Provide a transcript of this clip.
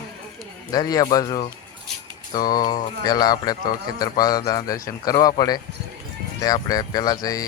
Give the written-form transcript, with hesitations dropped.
દરિયા બાજુ. તો પહેલાં આપણે તો ખેતરપાળ દાદાના દર્શન કરવા પડે, એટલે આપણે પહેલાં જઈ.